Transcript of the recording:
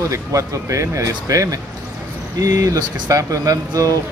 De 4 p.m. a 10 p.m. Y los que estaban preguntando